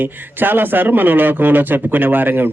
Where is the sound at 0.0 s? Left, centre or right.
Right.